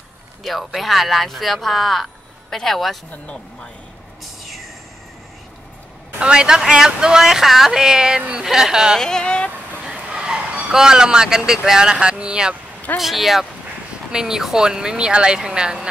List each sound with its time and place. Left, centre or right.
0.4 s speech: centre
4.2 s a sound: centre
6.1 s speech: centre
9.0 s speech: centre
9.8 s a sound: centre
13.0 s speech: centre